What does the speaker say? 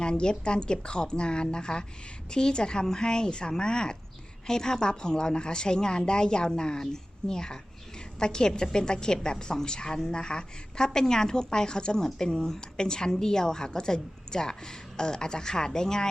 งานเย็บการเก็บขอบงานนะคะ ที่จะทำให้สามารถให้ผ้าบัฟของเรานะคะ ใช้งานได้ยาวนานเนี่ยค่ะ ตะเข็บจะเป็นตะเข็บแบบ2ชั้นนะคะ ถ้าเป็นงานทั่วไปเขาจะเหมือนเป็นชั้นเดียวค่ะ ก็จะ อาจจะขาดได้ง่าย